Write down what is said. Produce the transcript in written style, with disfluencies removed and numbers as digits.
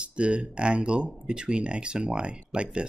The angle between x and y, like this.